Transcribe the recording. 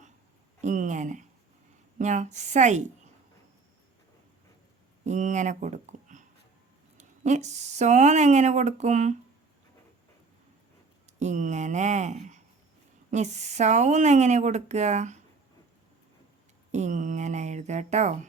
ഇങ്ങനെ. ഞാൻ സൈ ഇങ്ങനെ കൊടുക്കും. ഇനി സോന്ന് എങ്ങനെ കൊടുക്കും? ഇങ്ങനെ. ഇനി സൗന്ന് എങ്ങനെ കൊടുക്കുക? ഇങ്ങനെ എഴുതുക കേട്ടോ.